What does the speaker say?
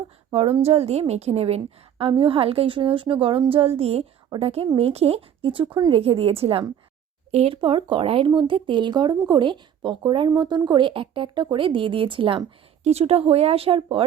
গরম জল দিয়ে মেখে নেবেন। আমিও হালকা ঈষৎ উষ্ণ গরম জল দিয়ে ওটাকে মেখে কিছুক্ষণ রেখে দিয়েছিলাম। এরপর কড়াইয়ের মধ্যে তেল গরম করে পকোড়ার মতন করে একটা একটা করে দিয়ে দিয়েছিলাম। কিছুটা হয়ে আসার পর।